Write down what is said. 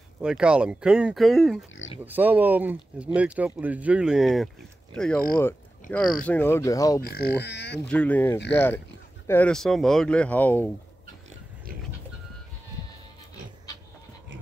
They call him Coon Coon, but some of them is mixed up with his Julianne. Tell y'all what, y'all ever seen an ugly hog before? Them Julianne's got it. That is some ugly hog.